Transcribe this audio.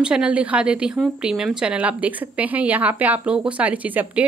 Channel दिखा देती हूँ, प्रीमियम चैनल आप देख सकते हैं। यहाँ पे आप लोगों को सारी चीज़ें अपडेट।